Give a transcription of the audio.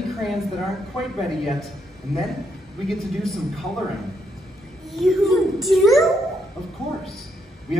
Crayons that aren't quite ready yet, and then we get to do some coloring. You do? Of course. We